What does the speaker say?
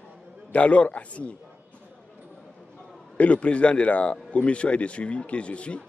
D'alors a signé. Et le président de la commission et de suivi que je suis.